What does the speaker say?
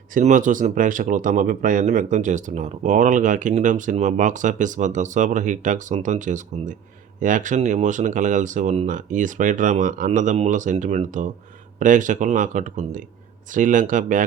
Cinema చూసిన ప్రేక్షకులు తమ అభిప్రాయాన్ని వ్యక్తం చేస్తున్నారు. ఓవరాల్గా Kingdom cinema box office వద్ద super hit talk సొంతం చేసుకుంది. యాక్షన్, ఎమోషన్ కలగలిసి ఉన్న ఈ స్పై డ్రామా అన్నదమ్ముల సెంటిమెంట్తో ప్రేక్షకులను ఆకట్టుకుంది. శ్రీలంక బ్యాక్.